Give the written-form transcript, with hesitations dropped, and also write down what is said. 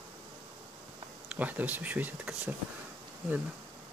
واحدة بس بشوي تتكسر. يلا.